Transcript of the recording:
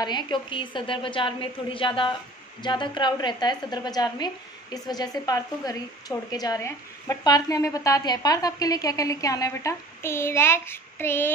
रहे हैं क्योंकि सदर बाज़ार में थोड़ी ज़्यादा क्राउड रहता है सदर बाज़ार में, इस वजह से पार्थ को घर ही छोड़ के जा रहे हैं। बट पार्थ ने हमें बता दिया है। पार्थ, आपके लिए क्या क्या लेके आना है बेटा? T-Rex.